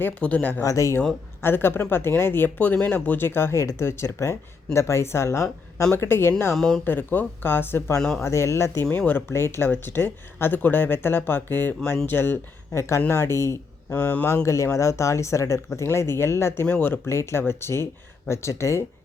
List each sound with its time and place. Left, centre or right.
0.0 s speech: centre
0.6 s speech: left
1.4 s speech: left
6.5 s speech: centre
6.8 s speech: left
7.9 s speech: centre
8.2 s speech: left
8.8 s speech: left
13.9 s speech: centre
14.4 s speech: left
16.6 s speech: left
17.1 s speech: left